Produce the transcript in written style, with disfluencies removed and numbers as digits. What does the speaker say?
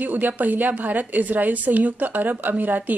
उद्या पहिल्या भारत इस्रायल संयुक्त अरब अमिराती.